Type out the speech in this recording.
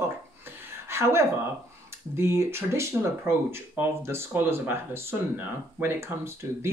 However, the traditional approach of the scholars of Ahl Sunnah when it comes to